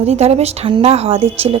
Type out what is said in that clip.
নদীর ধারে বেশ ঠান্ডা হাওয়া দিচ্ছিল।